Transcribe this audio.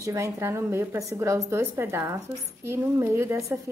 A gente vai entrar no meio pra segurar os dois pedaços e no meio dessa